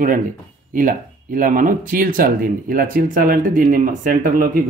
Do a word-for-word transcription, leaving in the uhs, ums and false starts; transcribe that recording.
చూడండి, ఇలా ఇలా మనం చీల్చాలి దీన్ని. ఇలా చీల్చాలంటే దీన్ని సెంటర్లోకి.